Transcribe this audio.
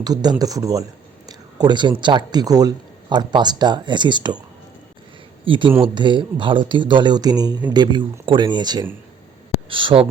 দুর্দান্ত ফুটবল, করেছেন 4টি গোল আর 5টা অ্যাসিস্টও। ইতিমধ্যে ভারতীয় দলেও তিনি ডেবিউ করে নিয়েছেন। সব।